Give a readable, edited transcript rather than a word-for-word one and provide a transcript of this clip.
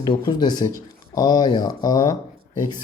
9 desek A'ya A eksi.